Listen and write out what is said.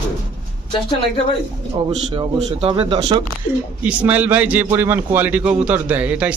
চেষ্টা নাই ভাই। অবশ্যই অবশ্যই। তবে দর্শক, ইসমাইল ভাই যে পরিমাণ কোয়ালিটি কবুতর দেয়, এটা।